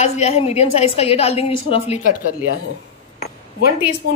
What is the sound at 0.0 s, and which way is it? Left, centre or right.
A woman's voice, left.